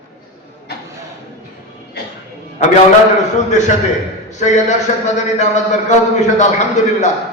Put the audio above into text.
আমি আওলাদ রসুলদের সাথে, সৈয়দ আরশাদ মাদানী দামাত বারকাতুহুর সাথে আলহামদুলিল্লাহ।